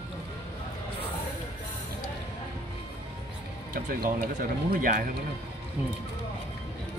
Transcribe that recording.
Trong Sài Gòn là cái sợi rau muống nó dài hơn đúng không? Ừ.